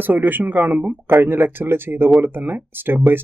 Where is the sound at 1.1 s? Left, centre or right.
Right.